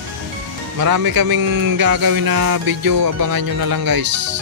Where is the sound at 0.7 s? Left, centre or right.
Right.